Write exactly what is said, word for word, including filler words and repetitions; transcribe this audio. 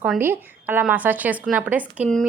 అలా massage చేసుకున్నప్పుడే skin.